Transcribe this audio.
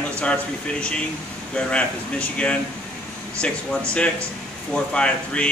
R3 Finishing, Grand Rapids, Michigan, 616-453.